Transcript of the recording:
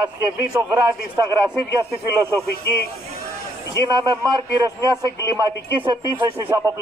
Παρασκευή το βράδυ στα Γρασίδια στη Φιλοσοφική γίναμε μάρτυρες μιας εγκληματικής επίθεσης από